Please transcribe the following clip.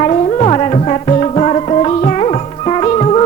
আরে মরার সাথে ঘর করিয়া সারিনু।